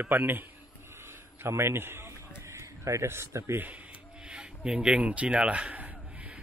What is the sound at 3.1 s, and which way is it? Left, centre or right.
Speech, right.